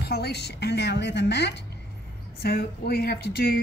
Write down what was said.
Polish and our leather mat. So all you have to do